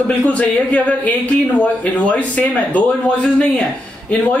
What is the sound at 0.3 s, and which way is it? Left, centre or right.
A man's voice, centre.